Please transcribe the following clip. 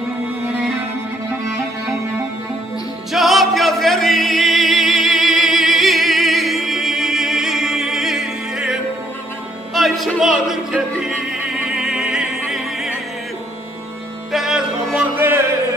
Çi hatiya zerî ay çima dil ketî te ez xapandin.